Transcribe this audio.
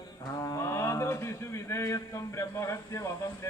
മാതൃശിശു വിധേയത്വം ബ്രഹ്മഹത്യ വധം.